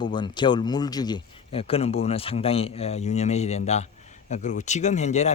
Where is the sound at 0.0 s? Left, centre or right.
Centre.